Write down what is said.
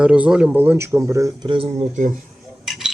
Аерозолем, балончиком бризнути.